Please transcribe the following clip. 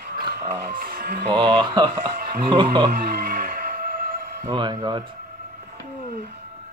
Krass. Boah. Oh mein Gott. Puh.